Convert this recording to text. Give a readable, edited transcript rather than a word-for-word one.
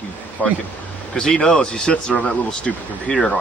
You fucking, because he knows, he sits there on that little stupid computer.